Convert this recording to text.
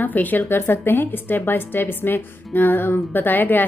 Facial कर सकते हैं। Step by step इसमें बताया गया।